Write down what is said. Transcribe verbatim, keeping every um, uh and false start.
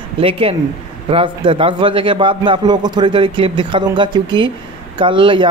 लेकिन रात दस बजे के बाद मैं आप लोगों को थोड़ी थोड़ी क्लिप दिखा दूंगा, क्योंकि कल या।